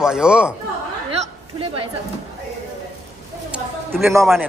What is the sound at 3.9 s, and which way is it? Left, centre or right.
Speech, centre.